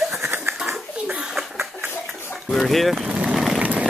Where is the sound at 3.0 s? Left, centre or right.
Right.